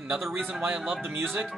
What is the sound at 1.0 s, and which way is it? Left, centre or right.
Speech, right.